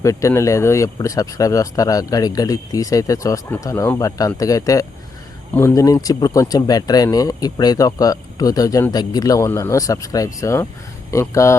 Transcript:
పెట్టిన లేదు, ఎప్పుడు సబ్స్క్రైబ్ వస్తారా గడికి గడికి తీసి అయితే చూస్తుంటాను. బట్ అంతగైతే ముందు నుంచి ఇప్పుడు కొంచెం బెటర్ అయినాయి. ఇప్పుడైతే ఒక 2000 దగ్గరలో ఉన్నాను సబ్స్క్రైబ్స్. ఇంకా.